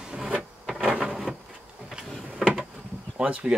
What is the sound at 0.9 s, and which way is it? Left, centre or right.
Printer, right.